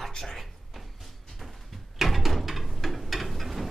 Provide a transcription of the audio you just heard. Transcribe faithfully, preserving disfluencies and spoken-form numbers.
Patrick.